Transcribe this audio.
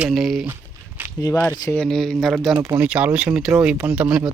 અને વાર છે અને નર્મદાનું પાણી ચાલુ છે મિત્રો, એ પણ તમને.